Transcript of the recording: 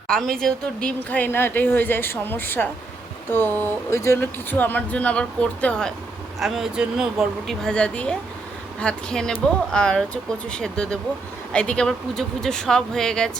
আমি যেহেতু ডিম খাই না, এটাই হয়ে যায় সমস্যা। তো ওই জন্য কিছু আমার জন্য আবার করতে হয়। আমি ওই জন্য বরবটি ভাজা দিয়ে ভাত খেয়ে নেব, আর হচ্ছে কচু সেদ্ধ দেবো। এদিকে আবার পুজো ফুজো সব হয়ে গেছে।